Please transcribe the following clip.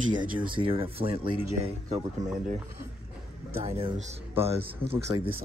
G.I. Joe's here. We got Flint, Lady J, Cobra Commander, Dinos, Buzz. It looks like this.